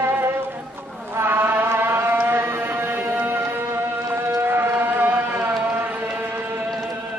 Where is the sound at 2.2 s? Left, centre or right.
Right.